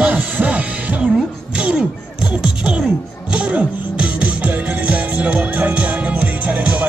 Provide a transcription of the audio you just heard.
아싸 탕후루 탕후루 탕후루 탕후루. 누군데 그리 자연스러워. 팔짱 아무리 잘해도.